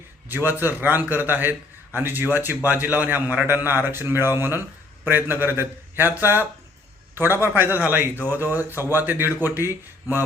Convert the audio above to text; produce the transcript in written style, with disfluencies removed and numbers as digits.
जीवाचं रान करत आहेत आणि जीवाची बाजी लावून ह्या मराठ्यांना आरक्षण मिळावं म्हणून प्रयत्न करत आहेत. ह्याचा थोडाफार फायदा झालाही, जवळजवळ 1.25 ते 1.5 कोटी.